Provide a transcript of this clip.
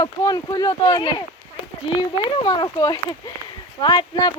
Phone ખુલ્લો તો ને જીવ બૈરો મારો, કોઈ વાત ના.